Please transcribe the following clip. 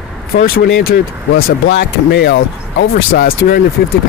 First one entered was a black male, oversized, 350